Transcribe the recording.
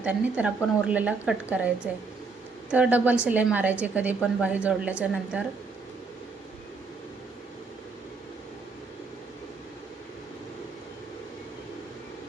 त्यांनी तर आपण उरलेला कट करायचं आहे. तर डबल शिलाई मारायची कधी पण बाही जोडल्याच्या नंतर.